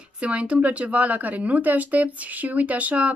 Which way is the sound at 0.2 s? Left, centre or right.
Right.